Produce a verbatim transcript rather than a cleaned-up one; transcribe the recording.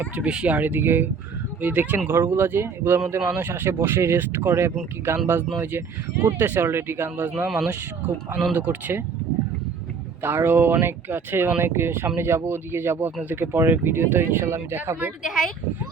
সবচেয়ে বেশি। আর এদিকে ওই দেখছেন ঘরগুলো যে, এগুলোর মধ্যে মানুষ আসে, বসে, রেস্ট করে এবং কি গান বাজনা ওই যে করতেছে অলরেডি, গান বাজনা, মানুষ খুব আনন্দ করছে। তারও অনেক আছে, অনেক সামনে যাব, ওদিকে যাব, আপনাদেরকে পরের ভিডিওতে ইনশাল্লাহ আমি দেখাবো। দেখাই।